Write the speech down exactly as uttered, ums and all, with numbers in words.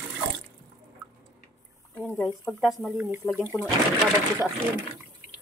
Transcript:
Ayan guys, pagtas malinis, lagyan ko ng asin. Babad ko sa asin.